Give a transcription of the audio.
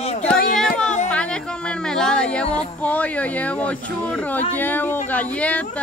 Yo llevo panes con mermelada, llevo pollo, llevo churros, llevo galletas.